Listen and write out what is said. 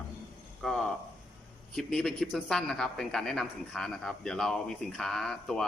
ก็ คลิปนี้เป็นคลิปสั้นๆนะครับ เป็นการแนะนำสินค้านะครับ เดี๋ยวเรามีสินค้าตัว